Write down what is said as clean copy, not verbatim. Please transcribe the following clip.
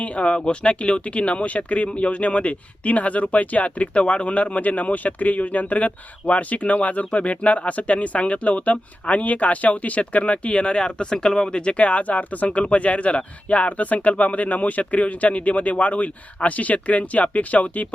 घोषणा केली होती की नमो शेतकरी योजनेमध्ये 3000 रुपयाची अतिरिक्त वाढ होणार, म्हणजे नमो शेतकरी योजनेअंतर्गत वार्षिक 9000 रुपये भेटणार असं त्यांनी सांगितलं होतं. आणि एक आशा होती शेतकऱ्यांना की येणाऱ्या अर्थसंकल्पामध्ये, जे काही आज अर्थसंकल्प जाहीर झाला, या अर्थसंकल्पामध्ये नमो शेतकरी योजनेच्या निधीमध्ये वाढ होईल अशी शेतकऱ्यांची अपेक्षा होती.